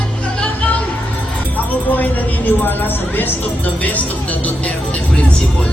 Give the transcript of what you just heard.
Katakaw! Ako po ay naniniwala sa best of the best of the Duterte principle.